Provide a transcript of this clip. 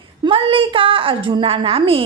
મલ્લિકા અર્જુના નામે.